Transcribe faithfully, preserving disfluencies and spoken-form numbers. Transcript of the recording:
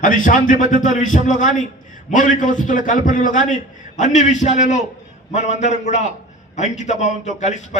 అది శాంతి భద్రతల విషయంలో కానీ, మౌలిక వసతుల కల్పనలో కానీ, అన్ని విషయాలలో మనం అందరం కూడా అంకిత భావంతో కలిసి.